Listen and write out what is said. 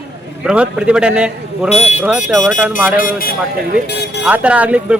ಬೃಹತ್ ಪ್ರತಿಭಟನೆ, ಬೃಹತ್ ಹೋರಾಟವನ್ನು ಮಾಡೋ ವ್ಯವಸ್ಥೆ ಮಾಡ್ತಾ ಇದೀವಿ. ಆ ಥರ ಆಗ್ಲಿಕ್ಕೆ.